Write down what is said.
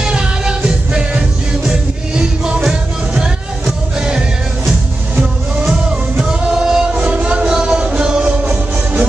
Out of his pants, you and me won't have no track romance. No, no, no, no, no, no, no.